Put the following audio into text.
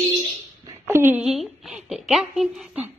Dek Kavin.